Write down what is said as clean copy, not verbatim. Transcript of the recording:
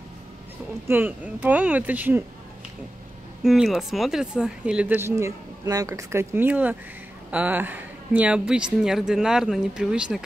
Ну, по-моему, это очень мило смотрится, или даже не знаю, как сказать, мило, необычно, неординарно, непривычно.